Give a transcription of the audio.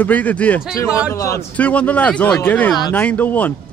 Beat the deer. 2-1 the lads. 2-1 the lads. Oh, get in. 9-1.